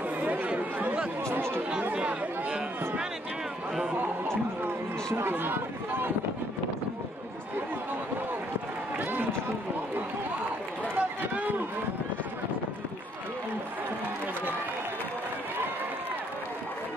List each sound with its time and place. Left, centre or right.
0.2 s chatter: right
1.3 s chatter: right
2.0 s chatter: centre
3.9 s chatter: right
11.0 s run: right